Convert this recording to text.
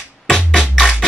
(no speech)